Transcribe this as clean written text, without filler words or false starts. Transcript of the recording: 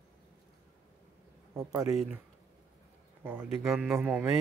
O aparelho. Ó, ligando normalmente.